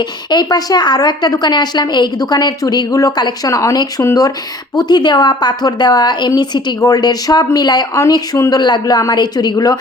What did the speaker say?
এই পাশে আরও একটা দোকানে আসলাম। এই দোকানের চুড়িগুলো কালেকশন অনেক সুন্দর, পুঁথি দেওয়া, পাথর দেওয়া, এমনি সিটি গোল্ডের সব মিলায় অনেক সুন্দর লাগলো আমার এই চুড়িগুলো।